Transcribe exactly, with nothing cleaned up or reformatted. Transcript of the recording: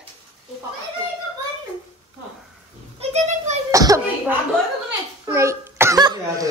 नहीं।